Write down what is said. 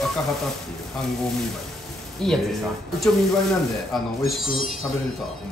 赤旗っていう飯盒ミーバイ。いいやつですか？一応ミーバイなんで、美味しく食べれるとは思